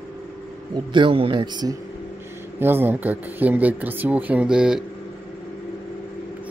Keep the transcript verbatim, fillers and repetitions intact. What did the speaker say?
Отделно някакси. И аз знам как. Хем да е красиво, хем да е.